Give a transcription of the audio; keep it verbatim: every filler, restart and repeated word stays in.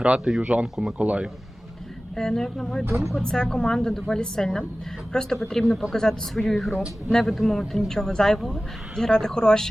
Грати Южанку Миколаїв? Е, Ну, як на мою думку, ця команда доволі сильна. Просто потрібно показати свою ігру, не видумувати нічого зайвого, зіграти хороший.